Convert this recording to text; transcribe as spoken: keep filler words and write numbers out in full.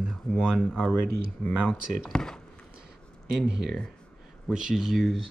One already mounted in here, which you use.